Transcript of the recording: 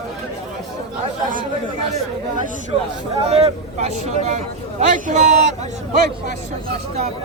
510। ওই কুমার, ওই 510 টাকা।